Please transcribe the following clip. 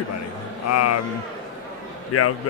Everybody. Yeah,